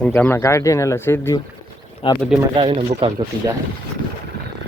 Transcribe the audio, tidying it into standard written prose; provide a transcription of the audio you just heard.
કેમ કે હમણાં કાઢીને એટલે સીધું આ બધી હમણાં કાઢીને ભૂકામ ચોટી જાય.